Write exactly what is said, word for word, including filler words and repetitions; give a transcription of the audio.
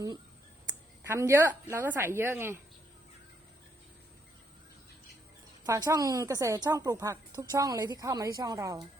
ทำเยอะเราก็ใส่เยอะไง ฝากช่องเกษตรช่องปลูกผักทุกช่องเลยที่เข้ามาที่ช่องเรา